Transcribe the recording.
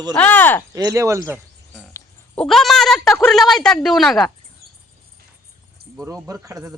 हा. ए लेवल तर. उगा माझ्या टकुरीला वैताग देऊ नका. बरोबर खडतात.